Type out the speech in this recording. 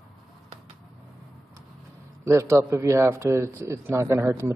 Lift up if you have to. It's not going to hurt the